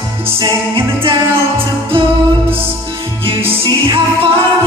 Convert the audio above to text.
Singing the Delta Blues. You see how far.